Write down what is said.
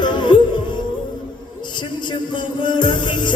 ฉันจะบอกว่ารักให้เธอ